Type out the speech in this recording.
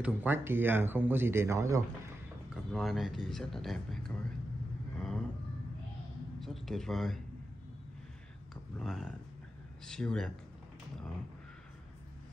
Thùng quách thì không có gì để nói rồi. Cặp loa này thì rất là đẹp này các bác. Đó, rất là tuyệt vời. Cặp loa siêu đẹp. Đó.